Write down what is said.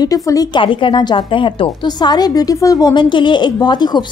Beautifully carry करना चाहते हैं तो सारे ब्यूटीफुल वुमेन के लिए एक बहुत ही खूबसूरत।